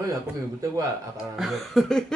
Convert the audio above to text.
Na-akpọ m ebutekwa akara na.